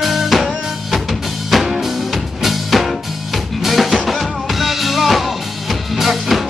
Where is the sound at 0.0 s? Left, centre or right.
Centre.